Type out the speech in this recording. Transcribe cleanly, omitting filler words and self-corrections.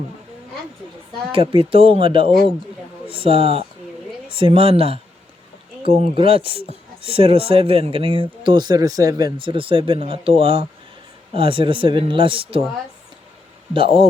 Ikapito nga daog sa semana. Congrats 07 kaning 207 07 ang ato 07 last to daog.